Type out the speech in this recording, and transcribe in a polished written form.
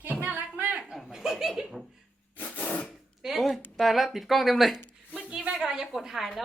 เค้กน่ารักมาก เบส โอ้ยตายแล้วติดกล้องเต็มเลย เมื่อกี้แม่กำลังจะกดถ่ายแล้ว